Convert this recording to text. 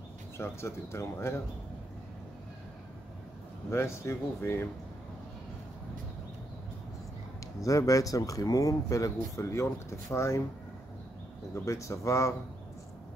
אפשר קצת יותר מהר. וסיבובים. זה בעצם חימום, פלג גוף עליון, כתפיים, לגבי צוואר.